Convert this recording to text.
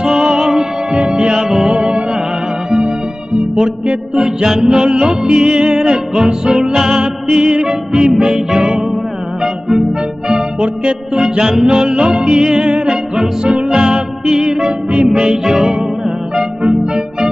Que te adora, porque tú ya no lo quieres con su latir y me llora. Porque tú ya no lo quieres con su latir y me llora.